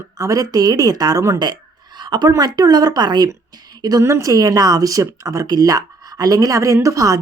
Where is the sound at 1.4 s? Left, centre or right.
Right.